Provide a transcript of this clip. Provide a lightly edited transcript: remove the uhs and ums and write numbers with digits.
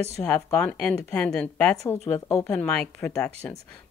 To have gone independent, battled with Open Mic Productions.